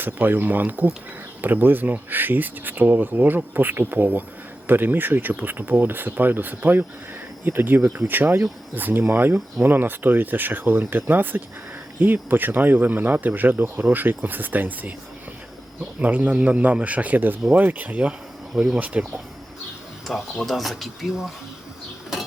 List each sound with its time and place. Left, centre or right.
0.0 s speech: right
16.0 s a man's voice: right
18.5 s speech: centre
20.1 s speech: centre